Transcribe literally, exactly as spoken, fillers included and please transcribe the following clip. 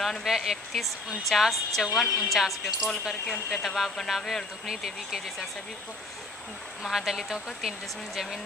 चौरानवे इकतीस उनचास चौवन उनचास पे कॉल करके उन पर दबाव बनावे और दुखनी देवी के जैसा सभी को महादलितों को तीन डिसमिल जमीन।